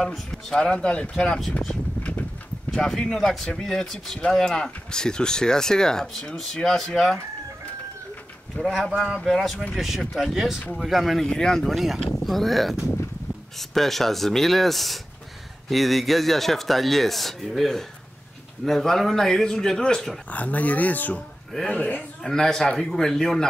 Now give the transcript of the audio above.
Άλλους 40 λεπτά να ψηθούν. Και αφήνω τα ξεπίδια έτσι ψηλά για να ψηθούν σιγά σιγά. Να ψηθούν σιγά σιγά. Τώρα θα πάμε να περάσουμε και στις σεφταλιές που έκαμε η κυρία Αντωνία. Ωραία. Special μήλες, ειδικές για σεφταλιές. Βέβαια. Να βάλουμε να γυρίζουν και τούτες τώρα. Α, να γυρίζουν. Βέβαια. Να τις αφήκουμε λίγο να